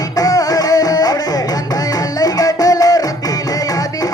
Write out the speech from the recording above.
அந்த அலை கடலோரத்திலே.